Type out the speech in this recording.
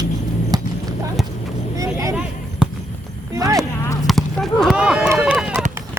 ตีเลย